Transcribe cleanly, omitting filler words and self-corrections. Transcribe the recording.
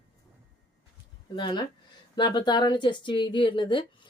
ഇതാണ് 46 ചെസ്റ്റ് വീതി വരുന്നത്.